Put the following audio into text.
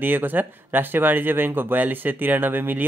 दिएको छ। राष्ट्रिय वाणिज्य ब्याङ्कको 4293 मिलियन।